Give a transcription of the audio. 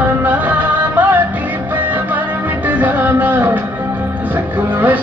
माटी पे मर मिट जाना। जिक्र।